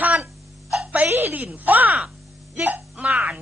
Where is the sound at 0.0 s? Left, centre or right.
Right.